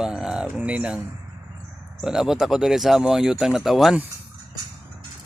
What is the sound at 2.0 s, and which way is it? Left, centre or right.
Speech, centre.